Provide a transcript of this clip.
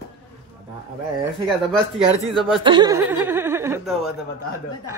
अबे ऐसे क्या जबरदस्ती, हर चीज जबरदस्ती। दो बता दो।